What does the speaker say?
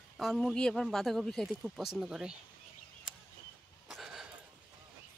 আমার মুরগি আবার বাঁধাকপি খাইতে খুব পছন্দ করে।